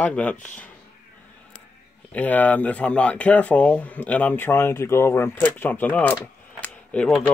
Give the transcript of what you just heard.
Magnets, and if I'm not careful and I'm trying to go over and pick something up, it will go.